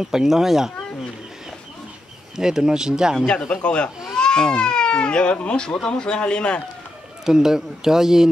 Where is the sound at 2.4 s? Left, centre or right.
Centre.